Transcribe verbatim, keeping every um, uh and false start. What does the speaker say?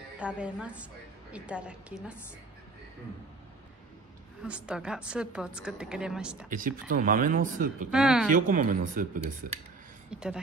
食べます。いただきます。ホストがスープを作ってくれました。エジプトの豆のスープかな、うん。ひよこ豆のスープです。いただ。